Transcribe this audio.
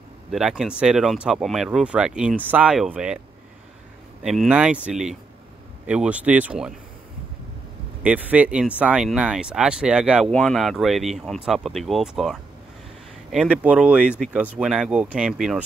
that I can set it on top of my roof rack inside of it, and nicely, it was this one. It fit inside nice. Actually, I got one already on top of the golf cart. And the portable is because when I go camping or